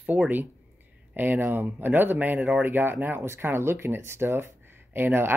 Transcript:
40, and another man had already gotten out, was kind of looking at stuff, and I